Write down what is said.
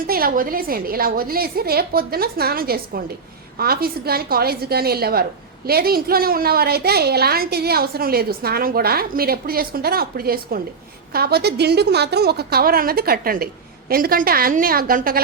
ఇలా వదిలేసేయండి. ఇలా వదిలేసి రేపు పొద్దున స్నానం చేసుకోండి. ఆఫీస్కి కానీ కాలేజీకి కానీ వెళ్ళేవారు, లేదు ఇంట్లోనే ఉన్నవారైతే ఎలాంటిది అవసరం లేదు స్నానం కూడా. మీరు ఎప్పుడు చేసుకుంటారో అప్పుడు చేసుకోండి. కాకపోతే దిండుకు మాత్రం ఒక కవర్ అన్నది కట్టండి. ఎందుకంటే అన్ని ఆ గంట.